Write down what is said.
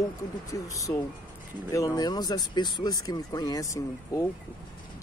Pouco do que eu sou. Pelo menos as pessoas que me conhecem um pouco.